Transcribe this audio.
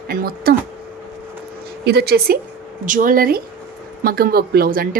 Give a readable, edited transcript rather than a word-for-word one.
And మొత్తం ఇది వచ్చేసి జ్యువెలరీ మగ్గం వర్క్ బ్లౌజ్, అంటే.